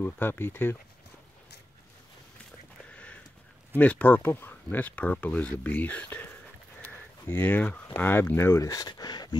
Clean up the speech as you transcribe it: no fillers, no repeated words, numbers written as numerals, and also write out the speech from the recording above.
A puppy too? Miss Purple. Miss Purple is a beast. Yeah, I've noticed.